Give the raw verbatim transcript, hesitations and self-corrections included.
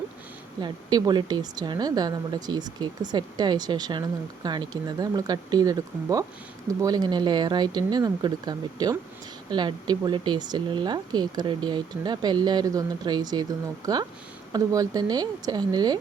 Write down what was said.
നല്ല അടിപൊളി ടേസ്റ്റാണ്. ഇതാ നമ്മുടെ ചീസ് കേക്ക് സെറ്റായ ശേഷമാണ് നിങ്ങൾക്ക് കാണിക്കുന്നത്. നമ്മൾ കട്ട് ചെയ്തെടുക്കുമ്പോൾ ഇതുപോലെ ഇങ്ങനെ ലെയറായിട്ട് തന്നെ നമുക്ക് എടുക്കാൻ പറ്റും. നല്ല അടിപൊളി ടേസ്റ്റിലുള്ള കേക്ക് റെഡി ആയിട്ടുണ്ട്. അപ്പോൾ എല്ലാവരും ഇതൊന്ന് ട്രൈ ചെയ്ത് നോക്കുക. അതുപോലെ തന്നെ ചാനൽ.